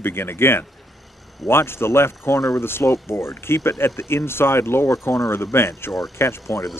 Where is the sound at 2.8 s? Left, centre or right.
Left.